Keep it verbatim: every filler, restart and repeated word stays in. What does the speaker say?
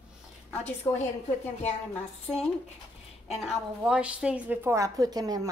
I'll just go ahead and put them down in my sink, and I will wash these before I put them in my